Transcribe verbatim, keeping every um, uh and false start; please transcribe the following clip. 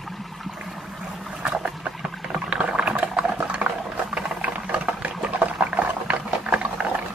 (no speech)